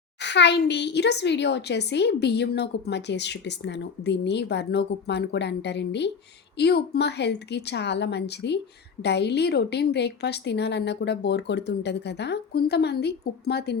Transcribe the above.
Hi అండి. ఈరోజు video వచ్చేసి బియ్యం నూక ఉప్మా చేసి చూపిస్తున్నాను. దీన్ని వర్నోక్ ఉప్మా అని కూడా అంటారండి. ఈ ఉప్మా హెల్త్కి చాలా మంచిది. Daily routine breakfast తినాలన్నా కూడా బోర్ కొడుతుంటుంది కదా! కొంతమంది ఉప్మా.